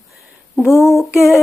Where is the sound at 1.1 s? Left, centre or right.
Centre.